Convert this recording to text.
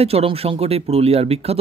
চরম সংকটে পুরুলিয়ার বিখ্যাত।